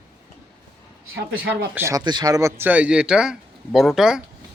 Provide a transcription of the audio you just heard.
সাথে ষাঁড় বাচ্চা। সাথে ষাঁড় বাচ্চা, এই যে এটা বড়টা।